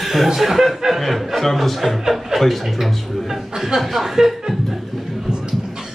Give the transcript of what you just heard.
Yeah, so I'm just going to play some drums for you.